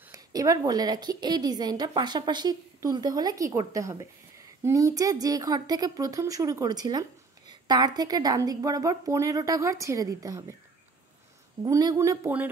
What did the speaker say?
এবার বলে রাখি এই ডিজাইনটা পাশাপাশি তুলতে হলে কি করতে হবে। নিচে যে ঘর থেকে প্রথম শুরু করেছিলাম তার থেকে ডান দিক বরাবর 15টা ঘর ছেড়ে দিতে হবে। গুনে গুনে 15।